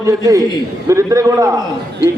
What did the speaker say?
చేసి మీరిద్దరే కూడా ఈ.